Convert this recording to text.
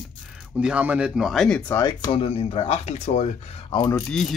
Und die haben wir nicht nur eine gezeigt, sondern in 3/8 Zoll auch noch die hier.